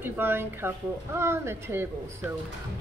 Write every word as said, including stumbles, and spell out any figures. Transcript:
Divine couple on the table. So.